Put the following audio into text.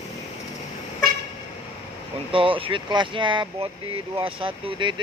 Untuk sweet kelasnya bodi 21 DD.